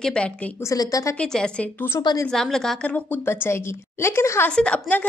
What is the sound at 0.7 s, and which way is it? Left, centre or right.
Speech, left.